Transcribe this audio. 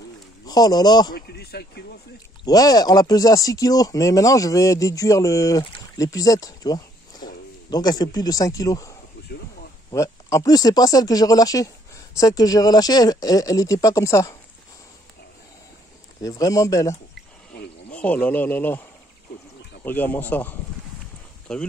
Oh là là. Ouais, tu dis 5 kilos, fait? Ouais, on l'a pesée à 6 kilos. Mais maintenant, je vais déduire l'épuisette, tu vois. Donc, elle fait plus de 5 kilos. Ouais. En plus, c'est pas celle que j'ai relâchée. Celle que j'ai relâchée, elle n'était pas comme ça. Elle est vraiment belle. Hein. Oh là là là là. Regarde-moi ça. T'as vu?